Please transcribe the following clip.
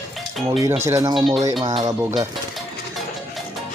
Umuwi lang sila ng umuwi, mga kabuga.